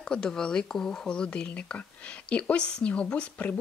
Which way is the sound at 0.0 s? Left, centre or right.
Centre.